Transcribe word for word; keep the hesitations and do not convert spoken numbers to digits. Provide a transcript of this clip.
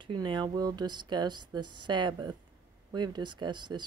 To now, we'll discuss the Sabbath. We have discussed this.